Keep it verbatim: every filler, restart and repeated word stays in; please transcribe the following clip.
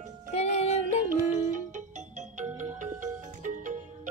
The moon.